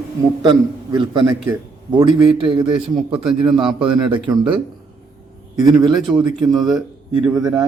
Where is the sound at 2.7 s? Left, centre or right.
Centre.